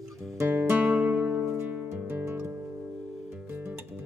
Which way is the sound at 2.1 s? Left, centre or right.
Right.